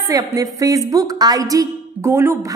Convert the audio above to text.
से अपने Facebook ID Golu.